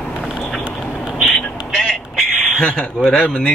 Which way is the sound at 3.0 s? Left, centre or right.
Centre.